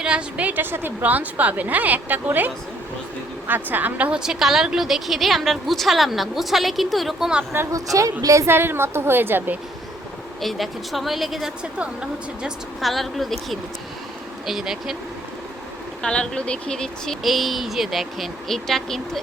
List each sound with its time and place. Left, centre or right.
0.0 s a woman's voice: centre
4.2 s a woman's voice: centre
8.2 s a woman's voice: right
8.4 s a woman's voice: right
10.4 s a woman's voice: centre
12.8 s a woman's voice: centre
16.0 s a woman's voice: centre